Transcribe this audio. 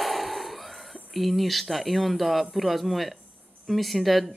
I ništa. I onda, buraz moj, mislim da je